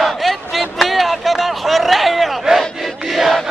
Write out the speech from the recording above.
ادي اديها كمان حرية. ادي اديها.